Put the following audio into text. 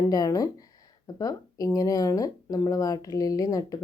ആണ്. അപ്പോൾ ഇങ്ങനെയാണ് നമ്മൾ വാട്ടർ ലില്ലി നട്ട്.